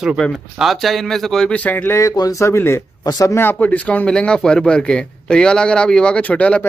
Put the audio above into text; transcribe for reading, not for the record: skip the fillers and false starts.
रुपए में। आप चाहे इनमें से कोई भी सेंट ले, कौन सा भी ले, और सब में आपको डिस्काउंट मिलेगा भर भर के। तो ये वाला अगर आप युवा का छोटे वाला।